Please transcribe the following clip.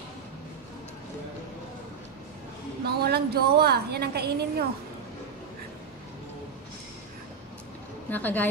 Mga walang jowa, yan ang kainin nyo. Nakagaya.